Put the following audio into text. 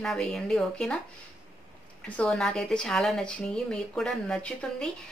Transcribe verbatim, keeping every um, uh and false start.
వేయండి, ఓకేనా? సో నాకైతే చాలా నచ్చినాయి, మీకు కూడా నచ్చుతుంది.